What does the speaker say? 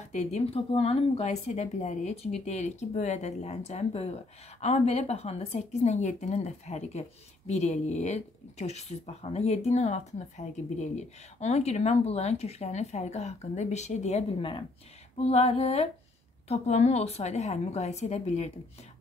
Dediyim, toplamanı müqayisə edə bilərik. Çünki deyirik ki, böyük ədədlərin cəmi böyük olur. Amma belə baxanda 8 ilə 7-nin də fərqi 1 eləyir. Köksüz baxanda 7 ilə 6-nın da fərqi 1 eləyir. Ona görə mən bunların köklərinin fərqi haqqında bir şey deyə bilmərəm. Bunları toplama olsaydı, hə, müqayisə edə bilirdim.